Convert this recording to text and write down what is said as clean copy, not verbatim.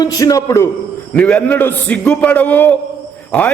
ఉంచినప్పుడు నువ్వెన్నడూ సిగ్గుపడవు.